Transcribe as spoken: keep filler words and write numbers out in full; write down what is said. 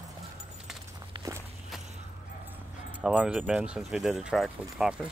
How long has it been since we did a track with Copper?